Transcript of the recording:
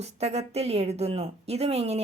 പുസ്തകത്തിൽ എഴുതുന്നു. ഇതും എങ്ങനെ?